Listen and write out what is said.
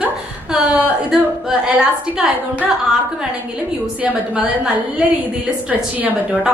ഇത് എലാസ്റ്റിക് ആയതുകൊണ്ട് ആർക്ക് വേണമെങ്കിലും യൂസ് ചെയ്യാൻ പറ്റും. അതായത് നല്ല രീതിയിൽ സ്ട്രെച്ച് ചെയ്യാൻ പറ്റും കേട്ടോ.